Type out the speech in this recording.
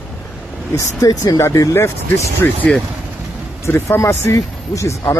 Is stating that they left this street here to the pharmacy, which is another.